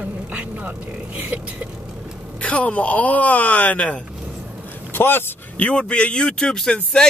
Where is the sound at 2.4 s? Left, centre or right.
Left.